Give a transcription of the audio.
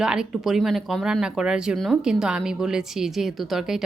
আরেকটু পরিমাণে কম রান্না করার জন্য, কিন্তু আমি বলেছি যেহেতু তরকারিটা